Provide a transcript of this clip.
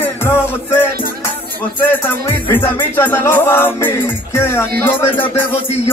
לא רוצה, רוצה את ה weed ותמיד שאתה לא מאמין. כן, אני לא מדבר אותי.